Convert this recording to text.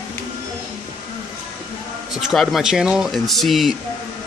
Subscribe to my channel and see.